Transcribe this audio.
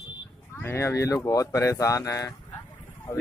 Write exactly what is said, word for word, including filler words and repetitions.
नहीं, अब ये लोग बहुत परेशान हैं।